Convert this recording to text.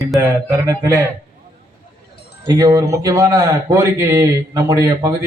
இந்த தருணத்திலே இங்கே ஒரு முக்கியமான கோரிக்கையை நம்முடைய பகுதி.